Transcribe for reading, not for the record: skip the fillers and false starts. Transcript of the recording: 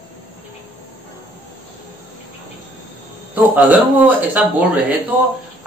तो अगर वो ऐसा बोल रहे हैं तो।